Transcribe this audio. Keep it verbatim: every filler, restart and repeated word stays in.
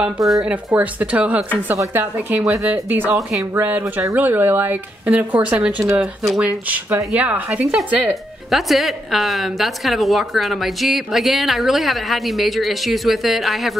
Bumper, and of course the tow hooks and stuff like that that came with it. These all came red, which I really, really like. And then of course I mentioned the, the winch, but yeah, I think that's it. That's it. Um, that's kind of a walk around on my Jeep. Again, I really haven't had any major issues with it. I have